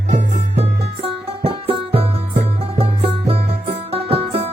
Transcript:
(no speech)